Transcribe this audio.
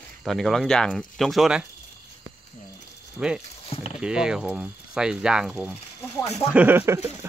ตอนนี้กำลังย่างจงโชว์นะ เว้ย โอเคครับผม ไส้ย่างครับผม ฮ้อน